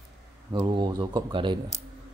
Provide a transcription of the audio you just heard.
Logo dấu cộng cả đây nữa.